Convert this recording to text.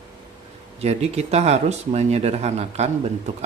Jadi kita harus menyederhanakan bentuk.